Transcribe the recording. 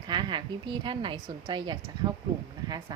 ค่ะหากพี่ๆท่านไหนสนใจอยากจะเข้ากลุ่มนะคะ